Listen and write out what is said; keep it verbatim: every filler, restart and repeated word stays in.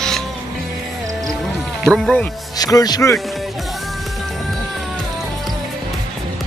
Brum brum, skirt skirt.